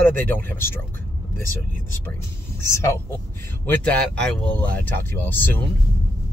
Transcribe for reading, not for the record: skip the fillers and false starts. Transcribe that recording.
They don't have a stroke this early in the spring. So with that, I will talk to you all soon.